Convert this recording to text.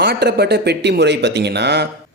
மாற்றப்பட்ட பெட்டி முறை பார்த்தீங்கன்னா